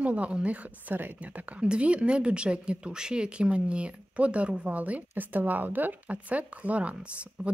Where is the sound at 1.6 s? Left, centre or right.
Right.